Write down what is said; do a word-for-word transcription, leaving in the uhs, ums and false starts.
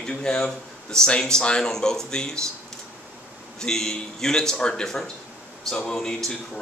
We do have the same sign on both of these. The units are different, so we'll need to correct.